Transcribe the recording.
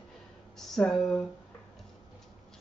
So.